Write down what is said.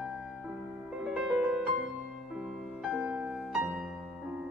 (no speech)